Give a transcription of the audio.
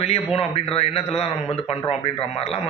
வெளியே போகணும் அப்படின்ற எண்ணத்தில் தான் நம்ம வந்து பண்ணுறோம் அப்படின்ற மாதிரிலாம்.